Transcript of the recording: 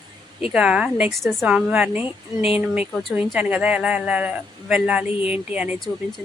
ఇక నెక్స్ట్ స్వామివారిని నేను మీకు చూపించాను కదా, ఎలా ఎలా వెళ్ళాలి ఏంటి అనేది చూపించిన.